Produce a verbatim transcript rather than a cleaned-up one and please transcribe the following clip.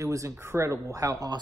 It was incredible how awesome.